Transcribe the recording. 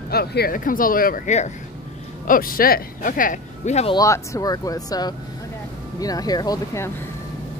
Oh, here, it comes all the way over here. Oh shit. Okay, we have a lot to work with, so, Okay. You know, here, hold the cam.